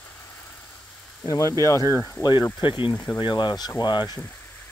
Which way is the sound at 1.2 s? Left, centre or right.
Left.